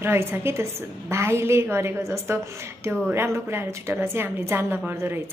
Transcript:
रहेछ कि। त्यस भाइले गरेको जस्तो त्यो राम्रो कुराहरू छुट्याउन चाहिँ हामीले जान्न पर्दो रहेछ।